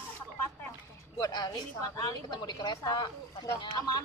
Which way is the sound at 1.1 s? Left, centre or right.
Left.